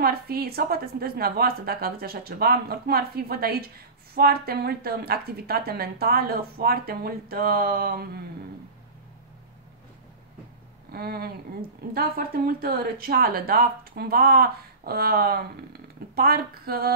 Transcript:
Ar fi, sau poate sunteți dumneavoastră dacă aveți așa ceva, oricum ar fi, văd aici foarte multă activitate mentală, foarte multă, da, foarte multă răceală, da, cumva parcă.